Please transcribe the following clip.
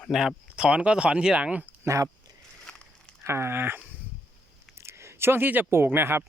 นะครับ ถอนก็ถอนทีหลังนะครับ ช่วงที่จะปลูกนะครับ